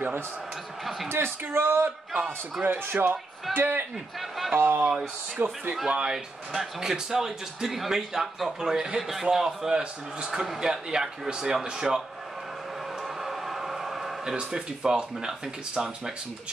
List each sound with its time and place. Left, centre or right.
1.0 s speech: right
5.9 s speech: centre
6.1 s speech: centre
13.2 s a sound: centre
14.3 s speech: centre